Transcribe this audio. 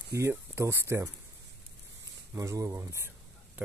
І товсте. Можливо, ось.